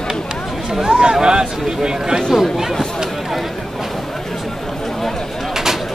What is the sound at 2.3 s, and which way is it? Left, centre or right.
Speech, centre.